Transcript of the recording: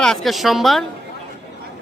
আজকে সোমবার।